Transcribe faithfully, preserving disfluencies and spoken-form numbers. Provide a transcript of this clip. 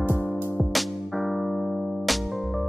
(no speech)